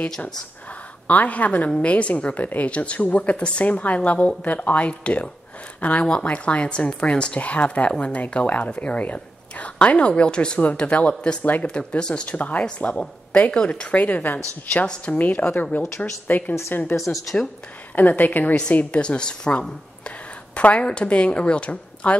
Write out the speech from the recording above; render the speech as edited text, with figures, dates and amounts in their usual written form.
Agents. I have an amazing group of agents who work at the same high level that I do, and I want my clients and friends to have that when they go out of area. I know realtors who have developed this leg of their business to the highest level. They go to trade events just to meet other realtors they can send business to and that they can receive business from. Prior to being a realtor, I